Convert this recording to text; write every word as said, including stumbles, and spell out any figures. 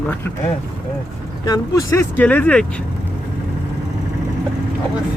Evet, evet. Yani bu ses gelecek. Ama.